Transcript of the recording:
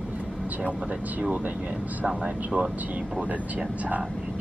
请我们的机务人员上来做进一步的检查。